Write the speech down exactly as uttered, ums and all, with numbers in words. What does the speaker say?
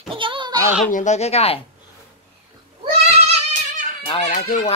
Rồi, không nhìn tay cái coi. Rồi lại kêu.